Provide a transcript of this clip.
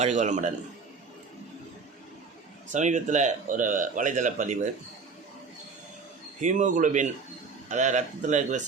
வாழ்க வளமுடன். சமீபத்தில் ஒரு வலைதள பதிவு, ஹீமோகுளோபின், அதாவது ரத்தத்தில் இருக்கிற.